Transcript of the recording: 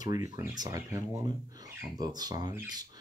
3D printed side panel on it on both sides.